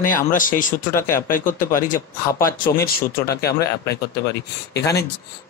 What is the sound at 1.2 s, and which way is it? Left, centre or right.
Speech, left.